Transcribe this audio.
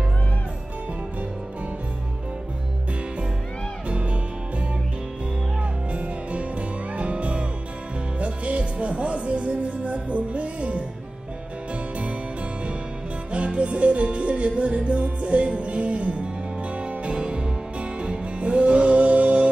The cake's for horses and it's not for men. Doctor said it'll kill you, but it don't say when. Oh.